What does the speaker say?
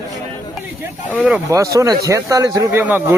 મિત્રો, 246 રૂપિયામાં.